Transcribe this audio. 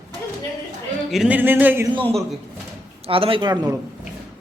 ഇരുന്നിരുന്ന് ഇരുന്ന് നോമ്പർക്ക് ആദ്യമായി കൂടെ നടന്നോളും.